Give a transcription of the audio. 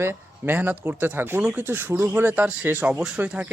মেহনত করতে থাকব। কোনো কিছু শুরু হলে তার শেষ অবশ্যই থাকে।